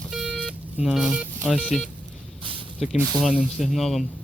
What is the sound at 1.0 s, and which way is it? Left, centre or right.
Speech, right.